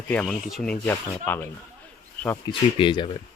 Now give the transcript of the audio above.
এমন কিছু নেই যে আপনারা পাবেন না, সব কিছুই পেয়ে যাবেন।